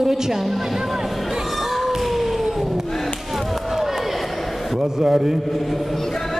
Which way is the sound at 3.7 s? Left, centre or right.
Centre.